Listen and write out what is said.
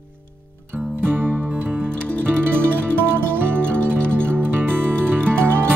(no speech)